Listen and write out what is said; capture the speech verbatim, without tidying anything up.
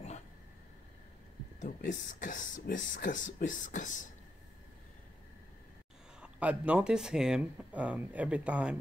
The Whiskas, Whiskas, Whiskas. I've noticed him um, every time.